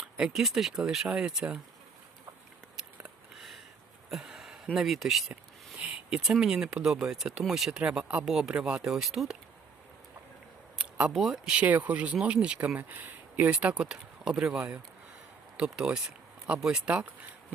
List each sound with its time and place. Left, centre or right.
0.2 s speech: centre
3.3 s sniff: centre
4.1 s speech: centre
5.8 s speech: centre
7.8 s speech: centre
10.8 s a sound: centre
11.1 s speech: centre